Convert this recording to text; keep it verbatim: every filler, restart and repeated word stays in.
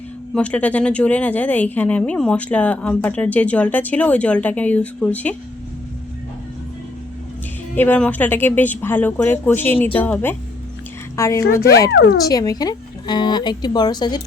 মশলাটা যেন জ্বলে না যায়, তাই এখানে আমি মশলা বাটার যে জলটা ছিল ওই জলটাকে ইউজ করছি। এবার মশলাটাকে বেশ ভালো করে কষিয়ে নিতে হবে। আর এর মধ্যে অ্যাড করছি আমি এখানে একটি বড় সাইজের।